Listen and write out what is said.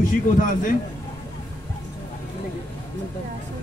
Khushi kotha ase.